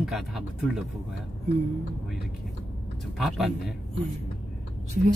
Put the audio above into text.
가도 한번 둘러보고요. 뭐 이렇게 좀 바빴네요. 예. 주변.